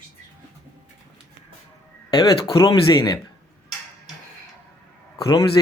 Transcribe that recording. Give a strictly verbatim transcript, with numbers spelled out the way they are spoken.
Evet, Kuromi Zeynep. Kuromi Zeynep.